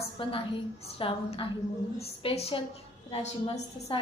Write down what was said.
पण आहे, श्रावण आहे म्हणून स्पेशल. तर अशी मस्त साडी.